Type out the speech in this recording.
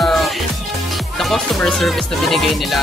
The customer service na binigay nila.